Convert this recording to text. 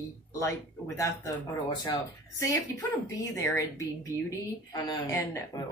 Like without the... Oh, to watch out. See, if you put a B there, it'd be beauty. I know. And